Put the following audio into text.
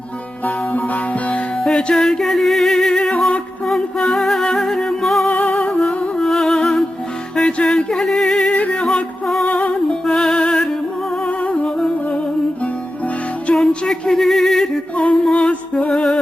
Ecel gelir haktan ferman, ecel gelir haktan ferman. Can çekilir kalmaz.